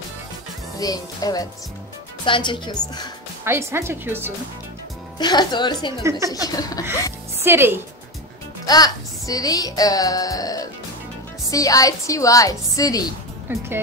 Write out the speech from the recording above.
Ring, evet. Sen çekiyorsun. Hayır, sen çekiyorsun. Doğru, senin adına çekiyorum. City. Ah, city, City, city. Okay.